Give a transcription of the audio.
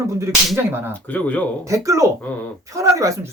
분들이 굉장히 많아. 그죠, 그죠. 댓글로 편하게 말씀 주세요.